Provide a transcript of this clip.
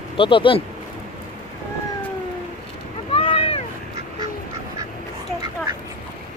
Tata, ten.